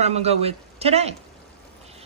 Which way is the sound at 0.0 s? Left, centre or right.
Centre.